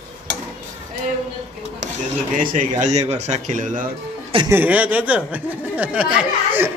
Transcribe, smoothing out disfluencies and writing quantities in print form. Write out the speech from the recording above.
તેજુ કહે છે કે આજે એકવાર સાખી લો, લાવો. હે તેજો.